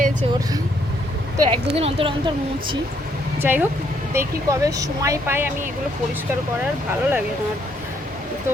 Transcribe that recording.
ওর। তো এক দুদিন অন্তর অন্তর মুছি। যাই হোক, দেখি কবে সময় পাই আমি এগুলো পরিষ্কার করার, ভালো লাগে আমার তো।